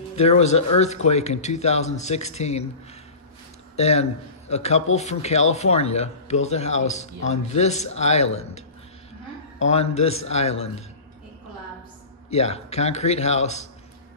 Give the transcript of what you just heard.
There was an earthquake in 2016, and a couple from California built a house on this island. On this island. It collapsed. Yeah, concrete house.